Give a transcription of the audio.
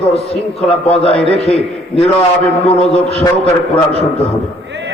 শৃঙ্খলা বজায় রেখে নীরবে মনোযোগ সহকারে কোরআন শুনতে হবে।